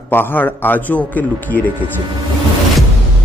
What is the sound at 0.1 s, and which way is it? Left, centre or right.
A man's voice, left.